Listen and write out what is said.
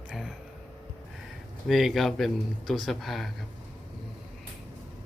นี่ก็เป็นตู้เสื้อผ้าครับ